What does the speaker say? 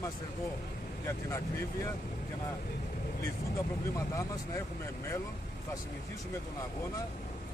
Είμαστε εδώ για την ακρίβεια, για να λυθούν τα προβλήματά μας, να έχουμε μέλλον. Θα συνεχίσουμε τον αγώνα.